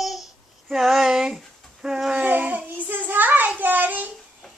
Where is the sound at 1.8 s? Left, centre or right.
Centre.